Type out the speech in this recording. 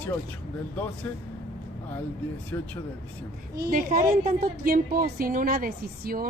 Del 12 al 18 de diciembre. Dejar en tanto tiempo sin una decisión.